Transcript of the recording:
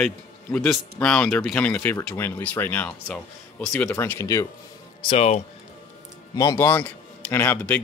With this round, they're becoming the favorite to win, at least right now. So we'll see what the French can do. So Montblanc, I'm going to have the big